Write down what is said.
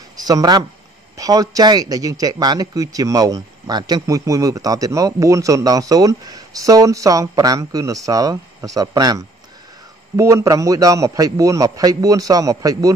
សម្រាប់ផលចែកដែលយើងចែកបាននេះគឺជាម៉ោង។ បាទ អញ្ចឹងមួយមួយមើលបន្តទៀតមក 4 0ដង0 0សង5 គឺនៅសល់5 4 6ដង24 24សង24។